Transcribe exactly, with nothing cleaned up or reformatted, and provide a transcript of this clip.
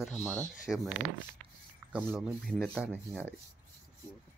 हमारा सेम रहे, गमलों में भिन्नता नहीं आए।